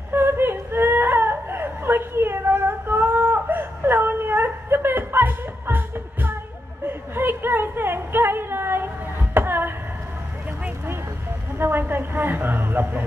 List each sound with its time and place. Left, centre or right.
0.1 s whimper: right
6.9 s a sound: right
11.5 s a woman's voice: right